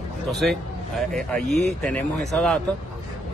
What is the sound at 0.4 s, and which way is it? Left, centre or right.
Speech, centre.